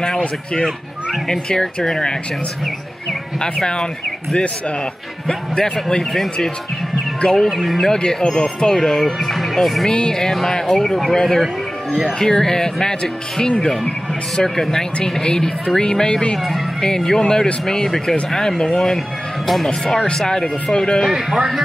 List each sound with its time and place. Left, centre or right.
1.2 s speech: centre
9.8 s speech: centre
16.3 s speech: centre
16.8 s speech: centre
21.1 s speech: centre